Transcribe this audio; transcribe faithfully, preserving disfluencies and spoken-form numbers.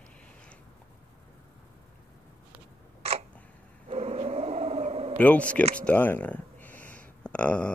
Build Skip's Diner. Uh,